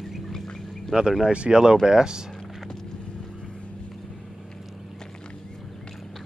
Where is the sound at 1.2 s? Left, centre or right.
Right.